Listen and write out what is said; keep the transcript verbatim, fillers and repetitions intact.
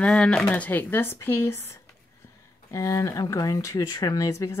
Then I'm gonna take this piece and I'm going to trim these because